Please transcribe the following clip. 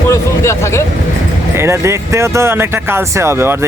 করে চুল দেওয়া থাকে। এটা দেখতেও তো অনেকটা কালচে হবে।